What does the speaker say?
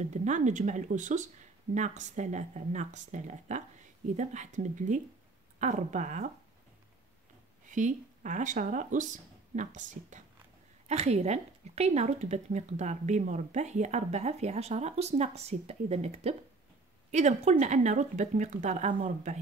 عندنا نجمع الأسس ناقص 3 ناقص 3، إذا راح تمد لي 4 في 10 أس ناقص 6. أخيرا لقينا رتبة مقدار B مربع هي 4 في 10 أس ناقص 6. إذا نكتب، إذا قلنا أن رتبة مقدار A مربع.